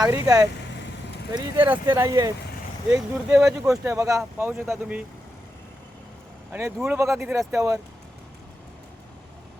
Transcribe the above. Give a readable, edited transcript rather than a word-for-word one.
नागरिक आहेत, तरी इथे रस्ते नाही आहेत. एक दुर्दैवाची गोष्ट आहे. बघा, पाहू शकता तुम्ही आणि धूळ बघा किती रस्त्यावर.